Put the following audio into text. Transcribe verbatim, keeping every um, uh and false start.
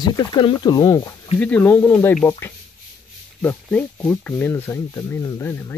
Esse vídeo tá ficando muito longo. Vídeo longo não dá ibope. Bom, nem curto menos ainda também não dá, né? Mas